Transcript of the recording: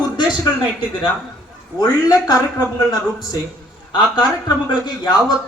ಉದ್ದೇಶಗಳನ್ನ ಇಟ್ಟಿದ್ದೀರಾ, ಒಳ್ಳೆ ಕಾರ್ಯಕ್ರಮಗಳನ್ನ ರೂಪಿಸಿ ಆ ಕಾರ್ಯಕ್ರಮಗಳಿಗೆ ಯಾವ.